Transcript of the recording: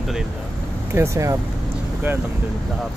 अल्हम्दुलिल्लाह। कैसे हैं आप? शुक्र अल्हम्दुलिल्लाह। आप?